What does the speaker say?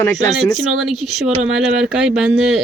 Eklersiniz. Şu an etkin olan iki kişi var, Ömer'le Berkay. Ben de.